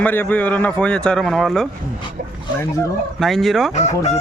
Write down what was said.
Number చెప్పు, ఎవరన్నా phone చేశారు మన వాళ్ళు. 90 90. 140.